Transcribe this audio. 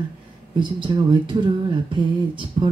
요즘 제가 외투를 앞에 지퍼.